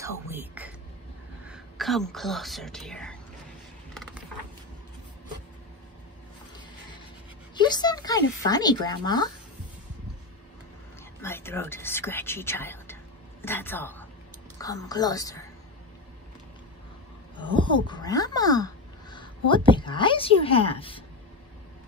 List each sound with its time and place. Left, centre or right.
0.0 s speech: centre
3.9 s mechanisms: centre
7.5 s speech: centre
11.1 s a woman's voice: centre
17.4 s speech: centre